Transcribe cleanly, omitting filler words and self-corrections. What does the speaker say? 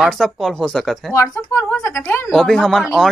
WhatsApp call हो सकत है। व्हाट्सएप कॉल हो सकत है, वो भी हमन।